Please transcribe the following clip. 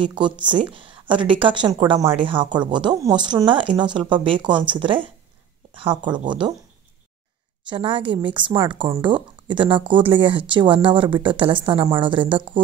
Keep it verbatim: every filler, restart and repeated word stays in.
ಕುದಿಸಿ ಅದ್ರ ಡಿಕಾಕ್ಷನ್ ಕೂಡ ಮಾಡಿ ಹಾಕ್ಕೊಳ್ಬೋದು. ಮೊಸರನ್ನ ಇನ್ನೊಂದು ಸ್ವಲ್ಪ ಬೇಕು ಅನಿಸಿದರೆ ಹಾಕ್ಕೊಳ್ಬೋದು. ಚೆನ್ನಾಗಿ ಮಿಕ್ಸ್ ಮಾಡಿಕೊಂಡು ಇದನ್ನು ಕೂದಲಿಗೆ ಹಚ್ಚಿ ಒನ್ ಅವರ್ ಬಿಟ್ಟು ತಲೆ ಸ್ನಾನ ಮಾಡೋದ್ರಿಂದ.